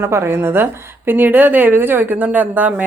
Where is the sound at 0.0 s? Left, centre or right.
Right.